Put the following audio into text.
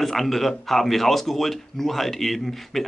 Alles andere haben wir rausgeholt, nur halt eben mit